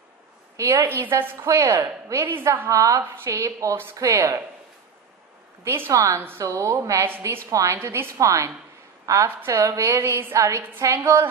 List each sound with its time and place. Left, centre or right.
0.6 s a woman's voice: right
2.7 s a woman's voice: right
5.8 s a woman's voice: right
7.1 s a woman's voice: right